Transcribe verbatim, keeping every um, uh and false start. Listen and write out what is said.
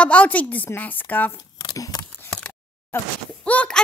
I'll take this mask off. Okay. Look, I'm.